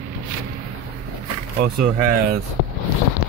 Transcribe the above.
Also has